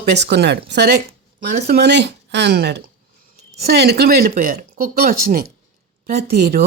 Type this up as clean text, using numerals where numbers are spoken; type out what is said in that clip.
ఒప్పేసుకున్నాడు. సరే మనసు మనే అన్నాడు. సైనికులు వెళ్ళిపోయారు. కుక్కలు వచ్చినాయి. ప్రతిరోజు.